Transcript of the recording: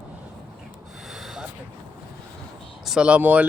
আসসালামু।